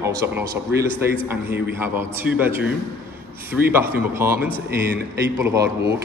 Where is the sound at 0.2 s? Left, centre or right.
Centre.